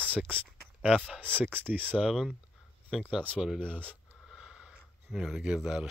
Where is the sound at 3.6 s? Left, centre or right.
Centre.